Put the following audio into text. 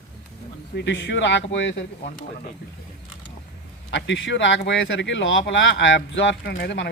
Tissue రాకపోయేసరికి 1 to 1.5 feet. ఆ tissue రాకపోయేసరికి లోపల ఆ అబ్జార్ప్షన్ అనేది మనం.